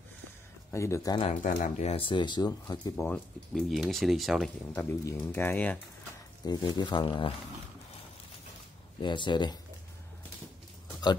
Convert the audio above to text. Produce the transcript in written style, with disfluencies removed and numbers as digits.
Nó chỉ được cái là chúng ta làm DAC sướng thôi. Cái bộ biểu diễn cái CD sau đây chúng ta biểu diễn cái phần DAC đi. Ở.